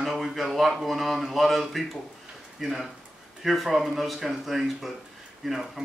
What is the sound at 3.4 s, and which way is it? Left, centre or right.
A man's voice, centre.